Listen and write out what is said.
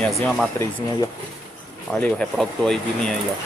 Linhazinha, uma matrizinha aí, ó. Olha aí o reprodutor aí de linha aí, ó.